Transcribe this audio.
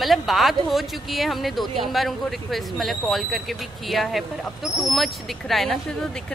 मतलब बात हो चुकी है, हमने 2-3 बार उनको रिक्वेस्ट मतलब कॉल करके भी किया है, पर अब तो टू मच दिख रहा है ना, फिर तो दिख।